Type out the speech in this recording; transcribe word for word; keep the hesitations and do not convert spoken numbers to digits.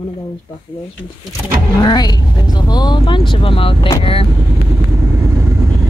One of those buffaloes, Mister All right, there's a whole bunch of them out there.